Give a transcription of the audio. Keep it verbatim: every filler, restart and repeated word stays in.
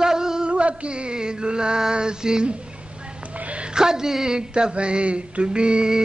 الوكيل لاسين قد اكتفيت بي.